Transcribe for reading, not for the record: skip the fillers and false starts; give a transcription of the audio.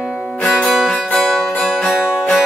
(no speech)